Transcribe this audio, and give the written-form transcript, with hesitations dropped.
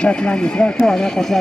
シャツなんですが、今日はね、こちら。